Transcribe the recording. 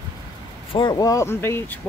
Fort Walton Beach,